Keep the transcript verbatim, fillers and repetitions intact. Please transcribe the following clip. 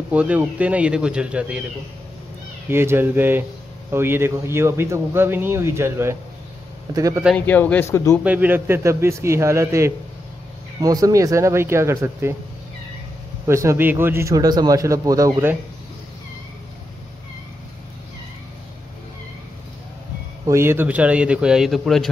पौधे उगते हैं ना, ये देखो जल जाते हैं, ये देखो ये जल गए। और ये देखो ये अभी तक उगा भी नहीं है, ये जल रहा है। मतलब कि पता नहीं क्या हो गया। इसको धूप में भी रखते हैं तब भी इसकी हालत है, मौसम ही ऐसा है ना भाई, क्या कर सकते हैं। और इसमें भी एक और जी छोटा सा माशाल्लाह पौधा उग रहा है। और ये तो बेचारा, ये देखो यार, ये तो पूरा।